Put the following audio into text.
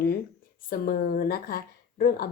เสมอนะคะ เรื่อง